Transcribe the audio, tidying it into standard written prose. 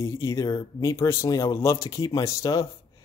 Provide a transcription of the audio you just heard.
Either me personally, I would love to keep my stuff.